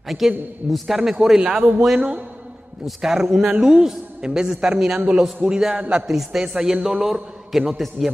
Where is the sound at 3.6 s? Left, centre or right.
Centre.